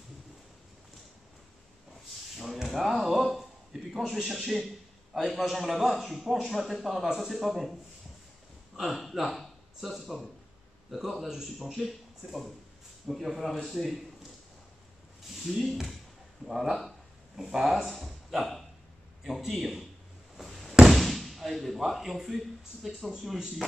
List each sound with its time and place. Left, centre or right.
2.3 s a sound: centre
3.9 s a man's voice: centre
8.7 s a man's voice: centre
15.4 s a man's voice: centre
20.3 s slam: centre
20.9 s speech: centre